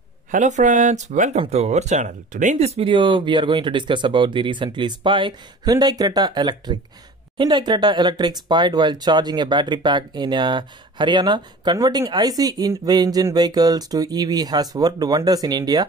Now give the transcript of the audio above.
Hello friends, welcome to our channel. Today in this video, we are going to discuss about the recently spied Hyundai Creta Electric. Hyundai Creta Electric spied while charging a battery pack in Haryana. Converting IC engine vehicles to EV has worked wonders in India.